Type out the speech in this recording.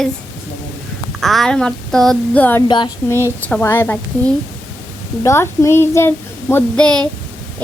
আর মাত্র 10 মিনিট সময় বাকি। 10 মিনিটের মধ্যে।